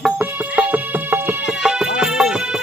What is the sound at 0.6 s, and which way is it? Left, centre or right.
Music, right.